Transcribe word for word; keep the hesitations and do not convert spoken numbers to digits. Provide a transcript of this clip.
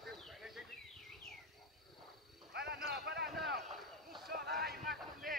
Vai lá não, vai lá não. Um só lá e marca no meio.